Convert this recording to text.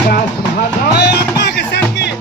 Gas Mahagam.